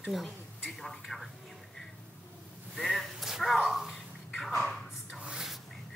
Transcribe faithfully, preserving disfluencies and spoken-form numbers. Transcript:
No. Tony did not become a human. The frog becomes Tony.